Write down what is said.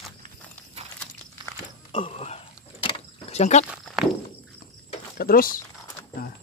Oh. Kasih angkat. Angkat terus. Nah.